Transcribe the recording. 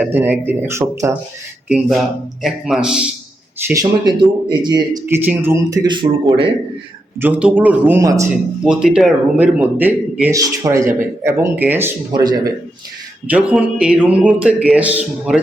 দিন, একদিন, এক সপ্তাহ কিংবা এক মাস, সে সময় কিন্তু এই যে কিচেন রুম থেকে শুরু করে যতগুলো রুম আছে প্রতিটা রুমের মধ্যে গ্যাস ছড়াই যাবে এবং গ্যাস ভরে যাবে। যখন এই রুমগুলোতে গ্যাস ভরে।